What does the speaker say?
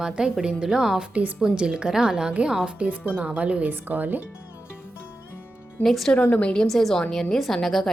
తర్వాత ఇప్పుడు ఇందులో half tea spoon జీలకర్ర, అలాగే half tea spoon ఆవాలు వేసుకోవాలి. Next 2 medium size ఆనియన్ని సన్నగా కట్